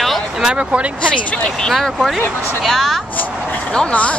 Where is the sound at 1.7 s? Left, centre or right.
Centre.